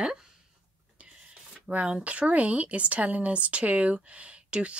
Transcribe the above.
Round 3 is telling us to do